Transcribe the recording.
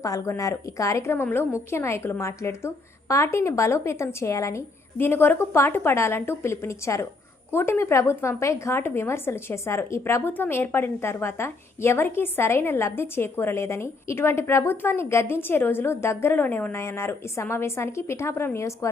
పాల్గొన్నారు. ఈ కార్యక్రమంలో ముఖ్య నాయకులు మాట్లాడుతూ పార్టీని బలోపేతం చేయాలని, దీని కొరకు పాటుపడాలంటూ పిలుపునిచ్చారు. కూటమి ప్రభుత్వంపై ఘాటు విమర్శలు చేశారు. ఈ ప్రభుత్వం ఏర్పడిన తర్వాత ఎవరికీ సరైన లబ్ధి చేకూరలేదని, ఇటువంటి ప్రభుత్వాన్ని గద్దించే రోజులు దగ్గరలోనే ఉన్నాయన్నారు. ఈ సమావేశానికి పిఠాపురం నియోజకవర్గ